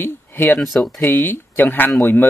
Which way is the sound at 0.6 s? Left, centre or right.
Centre.